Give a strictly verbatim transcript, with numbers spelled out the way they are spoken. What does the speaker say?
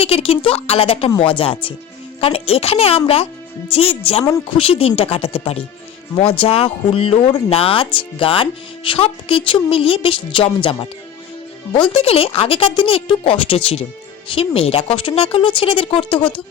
পিকনিকের কিন্তু আলাদা একটা মজা আছে, কারণ এখানে আমরা যে যেমন খুশি দিনটা কাটাতে পারি। মজা, হুল্লোড়, নাচ গান সব কিছু মিলিয়ে বেশ জমজমাট। বলতে গেলে আগেকার দিনে একটু কষ্ট ছিল, সে মেয়েরা কষ্ট না করলেও ছেলেদের করতে হতো।